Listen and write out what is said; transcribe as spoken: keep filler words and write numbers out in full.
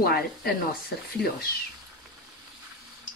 A nossa filhós.